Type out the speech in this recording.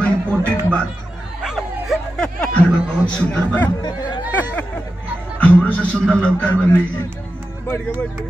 Important बात। अरे बा बहुत सुंदर बना, हमरो से सुंदर लड़का रुआ मिल जाए।